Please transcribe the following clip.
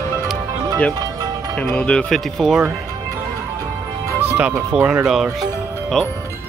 Yep. And we'll do a 54. Stop at $400. Oh.